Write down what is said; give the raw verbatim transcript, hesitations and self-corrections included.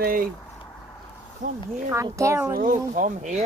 Come here, I'm telling you. Come here.